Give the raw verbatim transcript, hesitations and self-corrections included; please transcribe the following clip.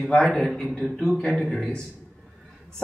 Divided into two categories.